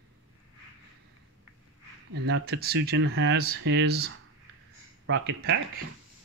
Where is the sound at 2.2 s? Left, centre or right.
Right.